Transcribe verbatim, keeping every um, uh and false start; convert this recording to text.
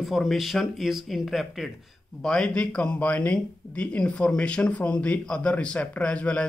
Information is interpreted by the combining the information from the other receptor as well as.